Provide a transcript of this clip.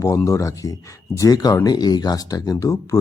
বন্ধ রাখে, যে কারণে এই গাছটা কিন্তু।